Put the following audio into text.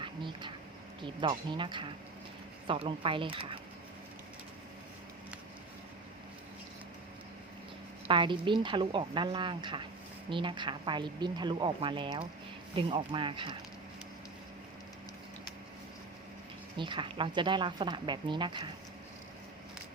นี่ค่ะกลีบดอกนี้นะคะ สอดลงไปเลยค่ะ ปลายริบบิ้นทะลุออกด้านล่างค่ะ นี่นะคะ ปลายริบบิ้นทะลุออกมาแล้ว ดึงออกมาค่ะ นี่ค่ะ เราจะได้ลักษณะแบบนี้นะคะ